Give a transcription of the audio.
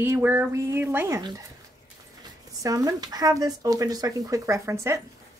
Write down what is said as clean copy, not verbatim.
Where we land. So I'm going to have this open just so I can quick reference it.